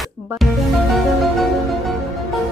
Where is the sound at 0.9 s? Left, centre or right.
Centre.